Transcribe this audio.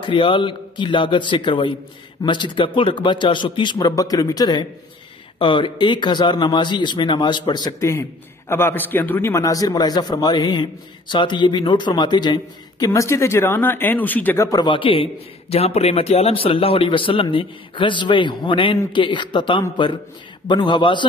रियाल की लागत से करवाई। मस्जिद का कुल रकबा 430 मुरब्बा किलोमीटर है और 1000 नमाजी इसमें नमाज पढ़ सकते हैं। अब आप इसके अंदरूनी मनाजिर मुलाहिज़ा फरमा रहे हैं। साथ ही ये भी नोट फरमाते जाएं कि मस्जिद जिराना ऐन उसी जगह पर वाक़ है जहां पर रहमत आलम सल्लल्लाहु अलैहि वसल्लम ने ग़ज़्वे हुनैन के इख्तिताम पर बनु हवाज़न।